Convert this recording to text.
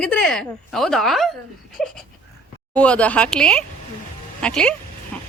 ಇದ್ರೆ ಹೌದಾ? ಹೂ ಅದ ಹಾಕ್ಲಿ ಹಾಕ್ಲಿ.